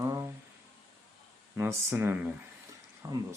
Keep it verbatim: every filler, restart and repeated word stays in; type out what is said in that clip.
Nasılsın emmi? Hamdolsun.